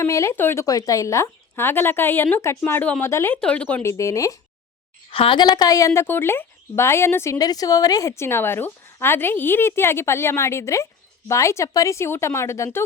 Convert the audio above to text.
ಮೇಲೆ ತೊಳೆದುಕೊಳ್ತಾ ಇಲ್ಲ. ಹಾಗಲಕಾಯಿಯನ್ನು ಕಟ್ ಮಾಡುವ ಮೊದಲೇ ತೊಳೆದುಕೊಂಡಿದ್ದೇನೆ. ಹಾಗಲಕಾಯಿ ಅಂದ ಕೂಡಲೇ ಬಾಯನ್ನು ಸಿಂಡರಿಸುವವರೇ ಹೆಚ್ಚಿನವರು. ಆದರೆ ಈ ರೀತಿಯಾಗಿ ಪಲ್ಯ ಮಾಡಿದರೆ ಬಾಯಿ ಚಪ್ಪರಿಸಿ ಊಟ ಮಾಡುವುದಂತೂ.